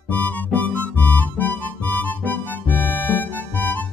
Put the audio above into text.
(no speech)